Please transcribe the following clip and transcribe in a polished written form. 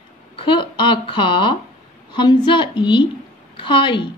ख आ खा, हमज़ा ई खाई।